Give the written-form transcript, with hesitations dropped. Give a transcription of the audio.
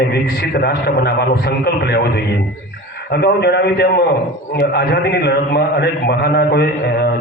વિકસિત રાષ્ટ્ર બનાવવાનો સંકલ્પ લેવો જોઈએ. અગાઉ જણાવ્યું તેમ આઝાદીની લડતમાં અનેક મહાનાયકોએ.